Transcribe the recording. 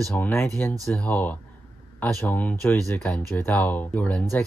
自从那一天之后啊，阿雄就一直感觉到有人在。